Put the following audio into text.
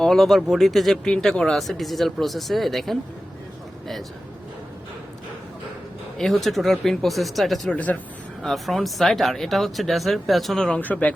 All over বডিতে যে প্রিন্টটা করা আছে ডিজিটাল প্রসেসে, দেখেন এই হচ্ছে টোটাল প্রিন্ট প্রসেসটা। এটা ছিল ড্রেসের ফ্রন্ট সাইড, আর এটা হচ্ছে ড্রেসের পেছনের অংশ, ব্যাক।